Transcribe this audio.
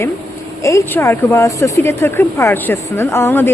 El çarkı vasıtasıyla takım parçasının alnına.